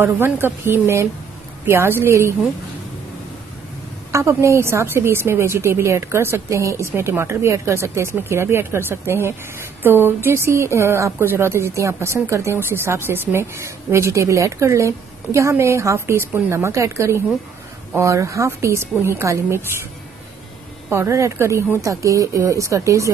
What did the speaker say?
और 1 कप ही मैं प्याज ले रही हूँ। आप अपने हिसाब से भी इसमें वेजिटेबल ऐड कर सकते हैं, इसमें टमाटर भी ऐड कर सकते हैं, इसमें खीरा भी ऐड कर सकते हैं। तो जैसी आपको ज़रूरत है, जितनी आप पसंद करते हैं उस हिसाब से इसमें वेजिटेबल ऐड कर लें। यहाँ मैं हाफ टी स्पून नमक ऐड कर रही हूँ और हाफ टी स्पून ही काली मिर्च पाउडर ऐड कर रही हूँ ताकि इसका टेस्ट।